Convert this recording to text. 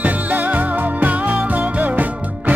Love all over.